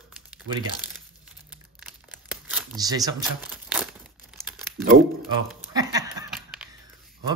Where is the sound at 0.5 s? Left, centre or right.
Right.